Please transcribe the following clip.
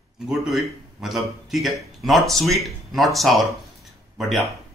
Good to eat, मतलब ठीक है, not sweet, not sour, but yeah.